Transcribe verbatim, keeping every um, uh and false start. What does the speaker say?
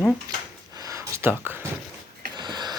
Ну, ось так.